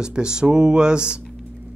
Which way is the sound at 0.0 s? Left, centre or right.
Centre.